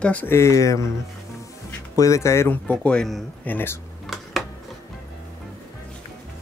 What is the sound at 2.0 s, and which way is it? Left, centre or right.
Speech, left.